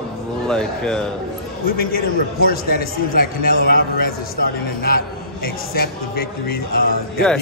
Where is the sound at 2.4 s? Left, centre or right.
Left.